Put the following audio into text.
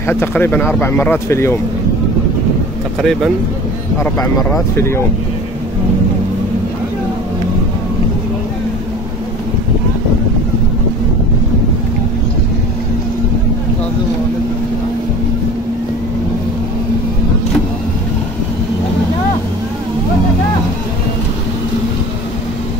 تقريبا 4 مرات في اليوم، تقريبا 4 مرات في اليوم.